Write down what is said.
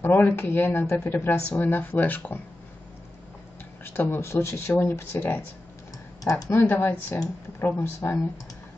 Ролики я иногда перебрасываю на флешку, чтобы в случае чего не потерять. Так, ну и давайте попробуем с вами.